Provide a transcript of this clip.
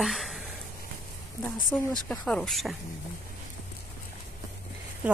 Да, солнышко хорошее.